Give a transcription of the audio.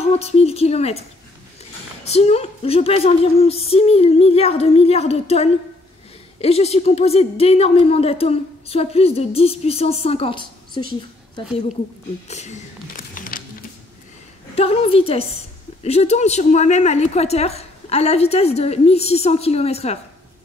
40 000 km. Sinon, je pèse environ 6 000 milliards de milliards de tonnes et je suis composée d'énormément d'atomes, soit plus de 10 puissance 50. Ce chiffre, ça fait beaucoup. Oui. Parlons vitesse. Je tourne sur moi-même à l'équateur à la vitesse de 1600 km/h.